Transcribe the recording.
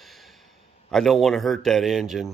I don't want to hurt that engine.